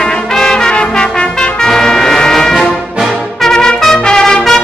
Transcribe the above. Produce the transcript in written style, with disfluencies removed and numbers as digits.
(no speech)